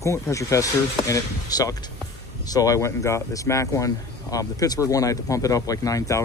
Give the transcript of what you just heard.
Coolant pressure tester, and it sucked. So I went and got this Mack one. The Pittsburgh one, I had to pump it up like 9,000.